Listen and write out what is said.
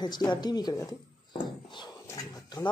HDR TV கிடையாது.